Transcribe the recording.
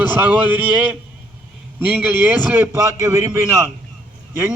சகோதரியே, நீங்கள் இயேசுவை பார்க்க விரும்பினால்.